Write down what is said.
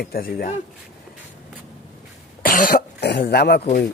দেখতাছি যা। জামা কই?